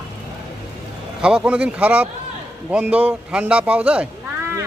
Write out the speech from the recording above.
খাওয়া কোনোদিন খারাপ গন্ধ ঠান্ডা পাওয়া যায়? না।